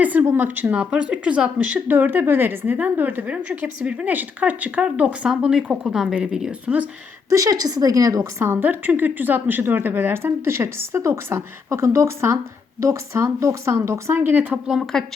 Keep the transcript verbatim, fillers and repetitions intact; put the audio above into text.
Karesini bulmak için ne yaparız? üç yüz altmışı dörde böleriz. Neden dörde bölüyorum? Çünkü hepsi birbirine eşit. Kaç çıkar? doksan. Bunu ilkokuldan beri biliyorsunuz. Dış açısı da yine doksandır. Çünkü üç yüz altmışı dörde bölersem dış açısı da doksan. Bakın doksan, doksan, doksan, doksan. Yine toplamı kaç